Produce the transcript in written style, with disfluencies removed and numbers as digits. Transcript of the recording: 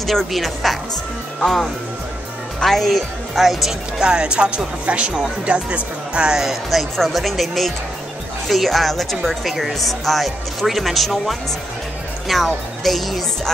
There would be an effect. I did talk to a professional who does this like for a living. They make Lichtenberg figures, three-dimensional ones. Now, they use